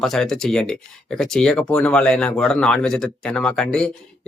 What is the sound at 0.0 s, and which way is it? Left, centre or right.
Speech, centre.